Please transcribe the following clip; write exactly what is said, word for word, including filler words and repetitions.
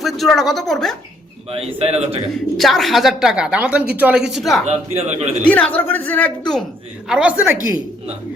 জোড়াটা কত পড়বে? ভাই, চার হাজার টাকা। চার হাজার টাকা। দামাদাম কি চলে কিছুটা? যান, তিন হাজার করে দিলাম। তিন হাজার করে দিয়েছেন একদম। আর আছে নাকি? না।